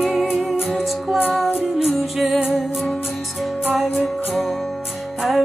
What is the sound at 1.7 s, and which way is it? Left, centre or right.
Music, centre.